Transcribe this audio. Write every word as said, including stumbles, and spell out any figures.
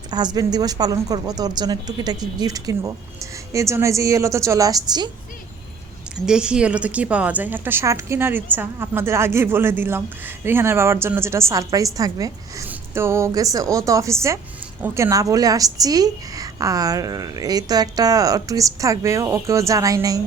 Husband দিবস পালন করব, তো ওর জন্য টুকিটাকি গিফট কিনবো। এই জন্য এই যে ইয়েলোতে চলে আসছি, দেখি ইয়েলোতে কী পাওয়া যায়। একটা শার্ট কেনার ইচ্ছা, আপনাদের আগেই বলে দিলাম, রিহানের বাবার জন্য যেটা সারপ্রাইজ থাকবে। তো ও গেছে, ও তো অফিসে, ওকে না বলে আসছি। আর এই তো একটা টুইস্ট থাকবে, ওকেও জানাই নাই।